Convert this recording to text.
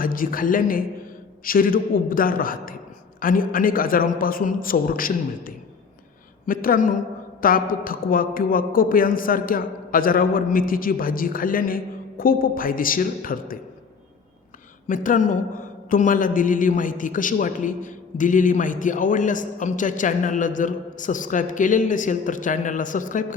भाजी खाल्ल्याने शरीर उबदार राहते आणि अनेक आजारांपासून संरक्षण मिळते. मित्रांनो, ताप, थकवा किंवा कफ यांसारख्या आजारावर मेथीची भाजी खाल्ल्याने खूप फायदेशीर ठरते. मित्रांनो, तुम्हाला दिलेली माहिती कशी वाटली? दिलेली माहिती आवडल्यास आमच्या चॅनलला जर सबस्क्राईब केलेलं नसेल तर चॅनलला सबस्क्राईब.